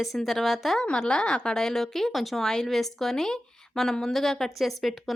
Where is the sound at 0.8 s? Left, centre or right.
Centre.